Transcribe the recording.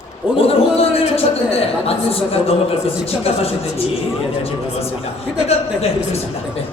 오늘 홈런을 쳤는데 맞는 순간 넘어갈 것을 직감하셨는지 잘 물어봤습니다. 일단 네, 그렇습니다. 네.